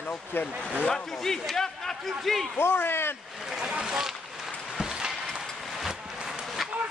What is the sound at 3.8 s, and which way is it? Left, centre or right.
Speech, centre.